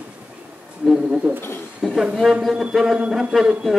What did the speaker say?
Y también viene por ahí un grupo de.